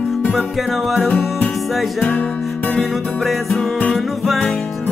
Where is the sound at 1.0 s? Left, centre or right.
Left.